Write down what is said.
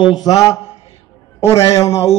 Olsa o rayona.